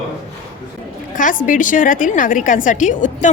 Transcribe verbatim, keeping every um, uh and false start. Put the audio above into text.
खास बीड शहरातील नागरिकांसाठी उत्तम.